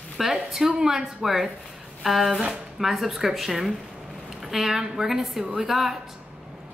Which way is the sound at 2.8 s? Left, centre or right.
Centre.